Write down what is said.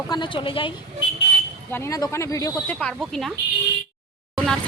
দোকানে চলে যাই, জানি না দোকানে ভিডিও করতে পারবো কি না। ওনার।